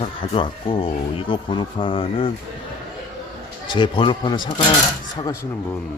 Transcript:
가져왔고, 이거 번호판은 제 번호판을 사가시는 분.